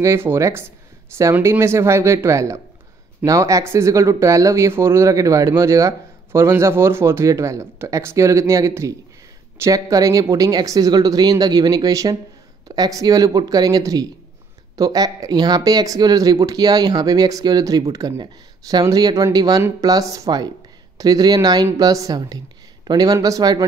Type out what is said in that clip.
गई 4x, 17 में से 5 गए 12। Now x is equal to 12, ये 4 उधर के डिवाइड में हो जाएगा, 4 1 ज़ा 4, 4 3 12, तो x की वैल्यू कितनी आ गई 3। चेक करेंगे putting x is equal to 3 in the given equation, तो x की वैल्यू पुट करेंगे 3, तो यहाँ पे x की वैल्यू 3 पुट किया, यहाँ पे भी x की वैल्यू 3 पुट करना है। 7 3 21 प्लस 5, 3 3 9 plus 17, 21 plus 5।